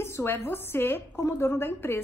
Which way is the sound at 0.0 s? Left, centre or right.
Left.